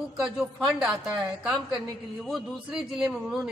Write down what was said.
का जो फंड आता है काम करने के लिए, वो दूसरे जिले में उन्होंने।